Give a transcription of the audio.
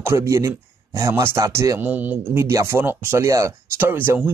Kora bi anim mo start mo mediafoɔ no sɔle a stories ɛho.